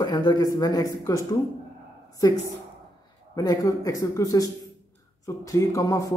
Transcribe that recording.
Another case when x equals to 6, when x equals to 6, so 3, 4.